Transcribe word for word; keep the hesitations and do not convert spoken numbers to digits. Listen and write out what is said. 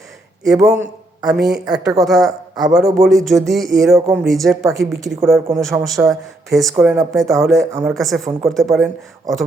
এবং আমি একটা কথা আবারও বলি, যদি এরকম রিজেক্ট পাখি বিক্রি করার কোনো সমস্যা ফেস করেন আপনি, তাহলে আমার কাছে ফোন করতে পারেন অথবা।